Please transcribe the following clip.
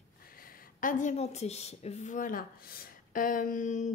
À diamanter, voilà.